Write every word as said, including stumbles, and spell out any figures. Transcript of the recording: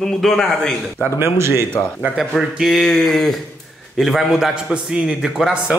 Não mudou nada ainda. Tá do mesmo jeito, ó. Até porque ele vai mudar, tipo assim, decoração.